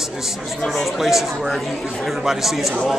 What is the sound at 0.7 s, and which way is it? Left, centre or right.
Speech, centre.